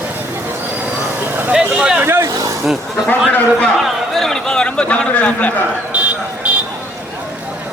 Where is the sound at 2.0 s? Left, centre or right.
Right.